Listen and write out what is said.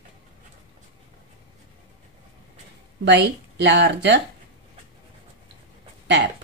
By larger tap.